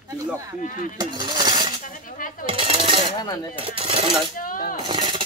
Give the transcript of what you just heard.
ล็อกที่ ข้างนั้นเนี่ย ทางไหน